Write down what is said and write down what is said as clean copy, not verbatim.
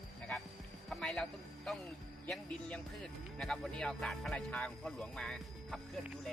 นะครับทำไมเราต้องเลี้ยงดินเลี้ยงพืชนะครับ วันนี้เราศาสตร์พระราชาของพ่อหลวงมาขับเคลื่อนดูแล